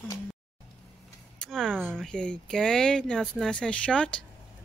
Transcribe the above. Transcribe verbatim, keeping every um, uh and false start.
Ah, here you go. Now it's nice and short.